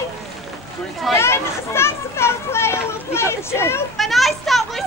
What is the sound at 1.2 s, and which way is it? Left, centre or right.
Children playing, left.